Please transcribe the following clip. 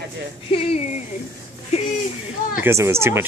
Because it was too much.